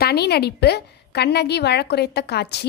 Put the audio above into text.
தனி நடிப்பு, கண்ணகி வழக்குரைத்த காட்சி.